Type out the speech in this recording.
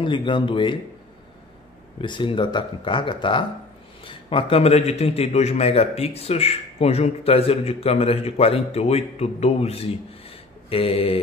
Ligando ele, ver se ele ainda está com carga, tá? Uma câmera de 32 megapixels, conjunto traseiro de câmeras de 48, 12,